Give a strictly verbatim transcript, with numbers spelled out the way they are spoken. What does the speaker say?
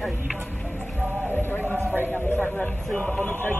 I'm enjoying this break. I'm gonna start running soon, but let me tell you.